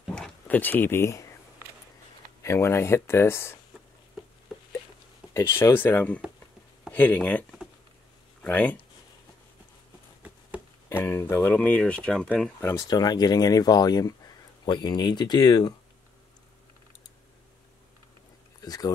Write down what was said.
The Teebee, and when I hit this, it shows that I'm hitting it, right? And the little meter's jumping, but I'm still not getting any volume. What you need to do is go